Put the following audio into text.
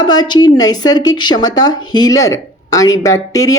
गुलाबाची नैसर्गिक क्षमता हीलर आणि बॅक्टेरिया.